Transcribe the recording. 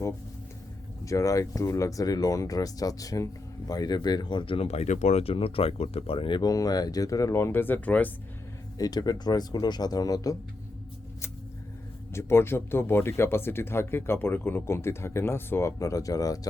যারা একটু luxury loan dress চাচ্ছেন বাইরে বের হওয়ার জন্য, বাইরে পরার জন্য ট্রাই করতে পারেন। এবং যেহেতু এটা লন বেজের ড্রেস, এই টাইপের ড্রেসগুলো সাধারণত যে পর্যাপ্ত বডি ক্যাপাসিটি থাকে, কাপড়ের কোনো কমতি থাকে না। সো আপনারা যারা